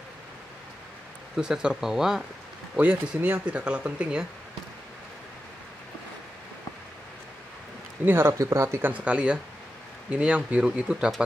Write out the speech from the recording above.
Itu sensor bawah. Oh ya, di sini yang tidak kalah penting ya. Ini harap diperhatikan sekali ya. Ini yang biru itu dapat